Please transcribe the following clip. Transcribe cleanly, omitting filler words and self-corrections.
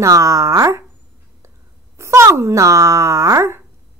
哪儿？放哪儿？